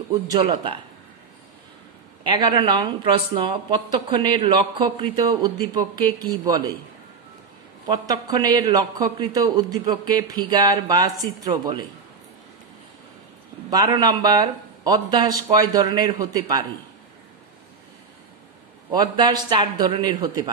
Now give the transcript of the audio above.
উজ্জ্বলতা। 11 নং প্রশ্ন, প্রত্যক্ষণের লক্ষ্যকৃত উদ্দীপককে কি বলে? প্রত্যক্ষণের লক্ষ্যকৃত উদ্দীপককে ফিগার বা চিত্র বলে। 12 নম্বর, অধ্যাস কয় ধরনের হতে পারে? অধ্যাস 4 ধরনের হতে পারে।